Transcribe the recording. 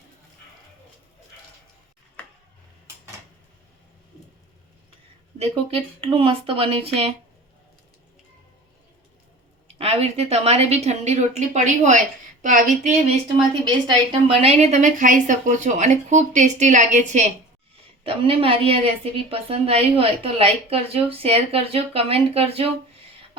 દેખો, કેટલું મસ્ત બન્યું છે. આવી રીતે તમારે બી ઠંડી રોટલી પડી હોય તો આવી રીતે વેસ્ટમાંથી બેસ્ટ આઈટમ બનાવીને તમે ખાઈ શકો છો અને ખૂબ ટેસ્ટી લાગે છે. તમને મારી આ રેસીપી પસંદ આવી હોય તો લાઈક કરજો, શેર કરજો, કમેન્ટ કરજો.